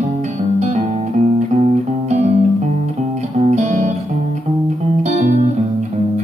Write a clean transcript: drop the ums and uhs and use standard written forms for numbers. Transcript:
(no speech)